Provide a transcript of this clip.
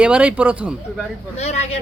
এবারেই প্রথম।